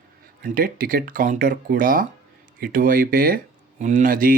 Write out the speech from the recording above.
అంటే ticket counter కూడా ఇటువైపే ఉన్నది.